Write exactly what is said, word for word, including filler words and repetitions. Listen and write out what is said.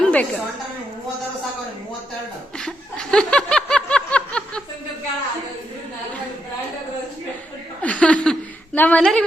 ಬೇಕು. ಸೊಂಟ ಮೂವತ್ತಾರು ಸಾಕು, ಮೂವತ್ತೆರಡು. ನಮ್ಮ ಮನೆಯವ್ರಿಗೆ.